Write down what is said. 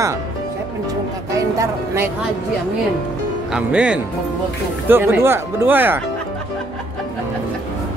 Saya pensiun KKN ntar naik haji, amin. Amin. Itu berdua ya?